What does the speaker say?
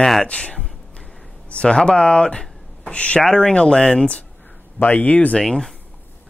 Match. So how about shattering a lens by using